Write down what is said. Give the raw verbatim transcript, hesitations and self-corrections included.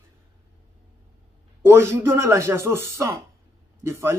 Aujourd'hui, on a la chanson cent de Fally.